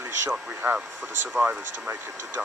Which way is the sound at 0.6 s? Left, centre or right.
Right.